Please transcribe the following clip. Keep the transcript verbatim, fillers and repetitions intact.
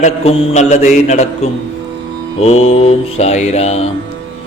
நடக்கும், நல்லதே நடக்கும். ஓம் சாய்ராம்.